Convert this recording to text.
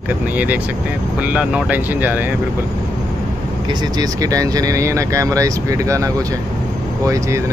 दिक्कत नहीं है, देख सकते हैं खुला, नो टेंशन जा रहे हैं बिल्कुल, किसी चीज़ की टेंशन ही नहीं है, ना कैमरा स्पीड का ना कुछ है, कोई चीज़ नहीं।